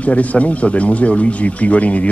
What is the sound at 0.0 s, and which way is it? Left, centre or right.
Speech, left.